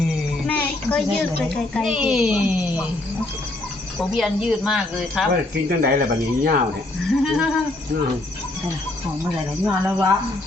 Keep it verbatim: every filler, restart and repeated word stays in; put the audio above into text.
แม่ก็ยืดไปไกล นี่ของพี่อันยืดมากเลยครับ ว่ากินจังไดล่ะบัดนี้ยาวเนี่ยอืม ของมาได้แล้วย้อนแล้ววะ